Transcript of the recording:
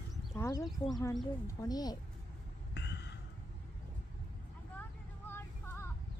1,428. I'm going to the waterfall.